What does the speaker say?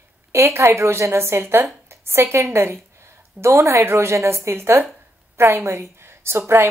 एक हायड्रोजन असेल तर सेकंडरी, दोन हायड्रोजन असतील तर प्रायमरी. सो.